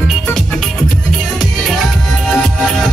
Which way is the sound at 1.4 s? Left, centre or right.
Centre.